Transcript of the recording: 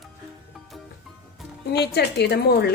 ഇനി ഈ ചട്ടിയുടെ മുകളിൽ